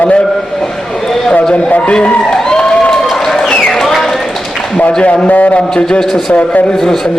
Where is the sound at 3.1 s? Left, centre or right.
Centre.